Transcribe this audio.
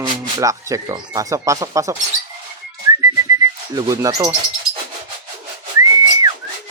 Black check to. Pasok, pasok, pasok. Lugod na to.